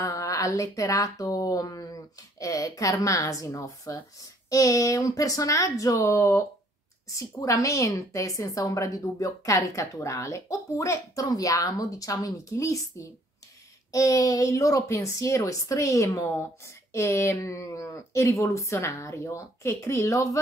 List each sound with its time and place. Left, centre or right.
0.0 s speech: left